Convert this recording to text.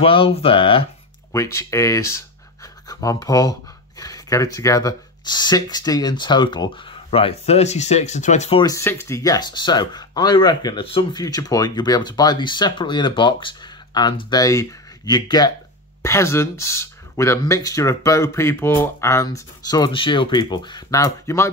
12 there, which is, come on, Paul, get it together, 60 in total. Right, 36 and 24 is 60, yes. So I reckon at some future point you'll be able to buy these separately in a box, and you get peasants with a mixture of bow people and sword and shield people. Now, you might